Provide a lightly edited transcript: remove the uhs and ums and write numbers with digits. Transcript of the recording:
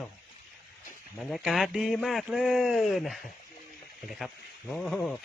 บรรยากาศดีมากเลยนะ เห็นไหมครับโอ้